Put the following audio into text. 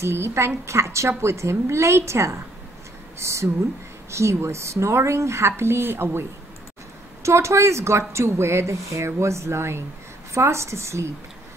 Sleep and catch up with him later. Soon he was snoring happily away. Tortoise got to where the hare was lying, fast asleep.